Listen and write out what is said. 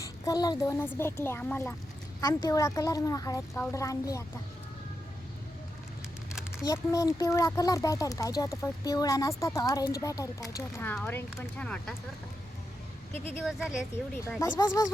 Colour दोनच भेटले आम्हाला. आम्ही पिवळा कलर म्हणून हळद पावडर आणली. आता एक मेन पिवळा कलर भेटायला पाहिजे होता, पण पिवळा नसता तर ऑरेंज भेटायला पाहिजे होता. हा, ऑरेंज पण छान वाटतं बरं का. किती दिवस झाले असते एवढी भाजी. बस बस बस.